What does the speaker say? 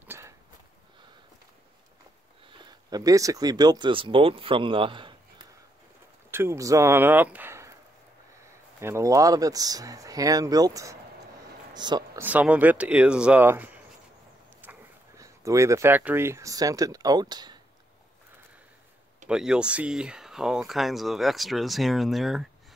I basically built this boat from the tubes on up, and a lot of it's hand built. So, some of it is the way the factory sent it out, but you'll see all kinds of extras here and there.